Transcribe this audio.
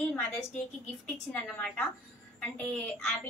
Mothers డేకి gift ఇచ్చింది అన్నమాట. అంటే యాపిల్.